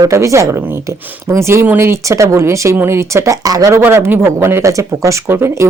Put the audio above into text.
11টা বেজে 11 মিনিটে। এবং যেই মনের ইচ্ছাটা বলবেন সেই মনের ইচ্ছাটা 11 বার আপনি ভগবানের কাছে প্রকাশ করবেন।